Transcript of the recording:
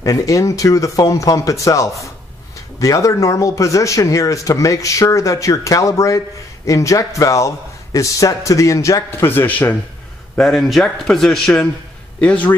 And into the foam pump itself. The other normal position here is to make sure that your Calibrite inject valve is set to the inject position. That inject position is